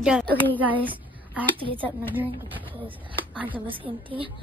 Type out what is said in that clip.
Okay, guys, I have to get something to drink because mine's almost empty.